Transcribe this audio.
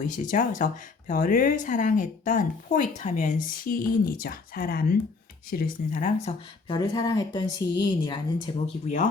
보이시죠? 그래서 별을 사랑했던 poet 하면 시인이죠. 사람, 시를 쓴 사람. 그래서 별을 사랑했던 시인이라는 제목이고요.